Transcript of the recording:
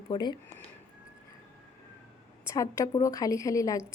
উপরে। ছাদটা পুরো খালি খালি লাগছে।